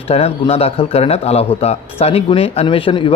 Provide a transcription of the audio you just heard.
ठाण्यात गुन्हा दाखल करण्यात आला होता. स्थानिक गुन्हे अन्वेषण विभाग.